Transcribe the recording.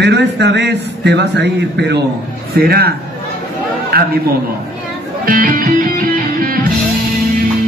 Pero esta vez te vas a ir, pero será a mi modo.